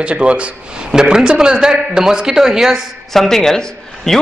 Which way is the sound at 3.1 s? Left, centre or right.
Centre.